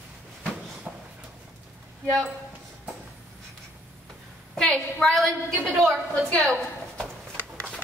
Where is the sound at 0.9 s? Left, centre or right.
Centre.